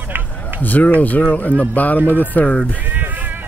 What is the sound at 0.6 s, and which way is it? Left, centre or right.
Speech, left.